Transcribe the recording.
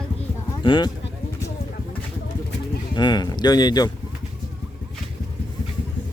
Hmm? Jom, jom, jom.